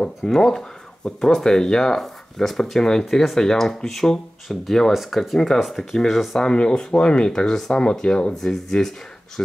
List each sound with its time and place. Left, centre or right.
0.0 s speech: centre
6.4 s speech: centre
8.4 s speech: centre